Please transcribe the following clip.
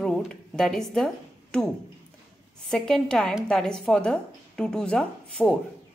Root, that is the 2. Second time, that is for the 2 2s are 4.